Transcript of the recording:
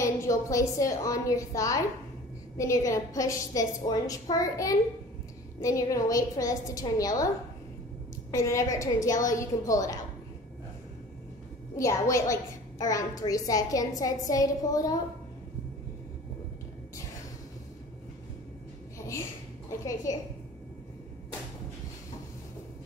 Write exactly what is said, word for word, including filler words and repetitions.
And you'll place it on your thigh. Then you're gonna push this orange part in. Then you're gonna wait for this to turn yellow. And whenever it turns yellow, you can pull it out. Yeah, wait like around three seconds, I'd say, to pull it out. Okay, like right here.